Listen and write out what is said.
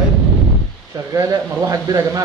شغالة مروحة كبيرة يا جماعة.